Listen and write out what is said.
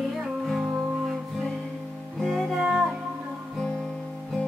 The only thing that I know.